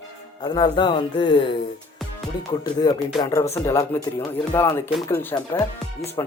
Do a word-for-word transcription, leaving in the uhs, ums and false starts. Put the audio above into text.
அதனால தான் வந்து முடி கொட்டுது அப்படின்ட்டு ஹண்ட்ரட் பர்சன்ட் எல்லாருக்குமே தெரியும். இருந்தாலும் அந்த கெமிக்கல் ஷாம்பை யூஸ் பண்ணுற.